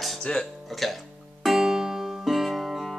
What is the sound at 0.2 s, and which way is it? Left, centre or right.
Speech, left.